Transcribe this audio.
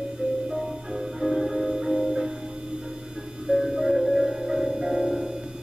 (no speech)